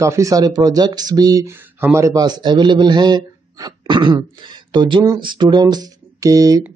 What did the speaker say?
काफ़ी सारे प्रोजेक्ट्स भी हमारे पास अवेलेबल हैं। तो जिन स्टूडेंट्स के